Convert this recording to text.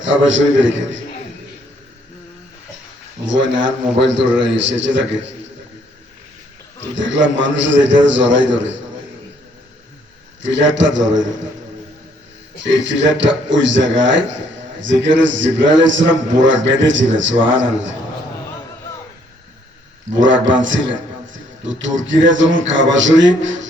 কাবা শরীফের এখানে। আর মোবাইল ধরে এসেছে তাকে তো দেখলাম মানুষ এটা জড়াই ধরে, পিলারটা জড়াই ধরে। এই পিলারটা ওই জায়গায় যেখানে জিবরাইল আলাইহিস সালাম বোরাক বেঁধেছিলেন, সুবহানাল্লাহ, বোরাক বাঁধছিলেন। তো তুর্কিরা যখন কাবা শরীফ